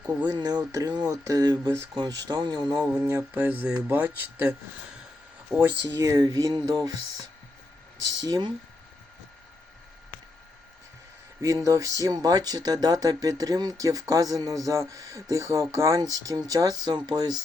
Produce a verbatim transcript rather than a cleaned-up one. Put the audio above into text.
Ви не отримуєте безкоштовні оновлення П З. Бачите, ось є Windows сім. Windows сім, бачите, дата підтримки вказана за тихоокеанським часом по.